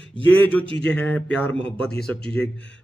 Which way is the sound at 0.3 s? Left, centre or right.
Centre.